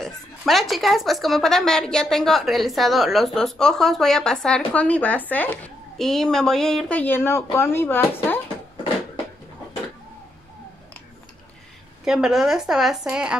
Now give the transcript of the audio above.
Bueno, chicas, pues como pueden ver, ya tengo realizado los dos ojos. Voy a pasar con mi base y me voy a ir de lleno con mi base. Que en verdad esta base a